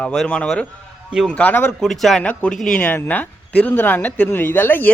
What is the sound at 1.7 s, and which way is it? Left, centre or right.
Speech, centre.